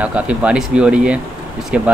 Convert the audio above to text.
काफ़ी बारिश भी हो रही है। इसके बाद।